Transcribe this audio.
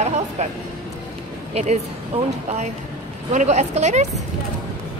House, but it is owned by, you want to go escalators? Yeah.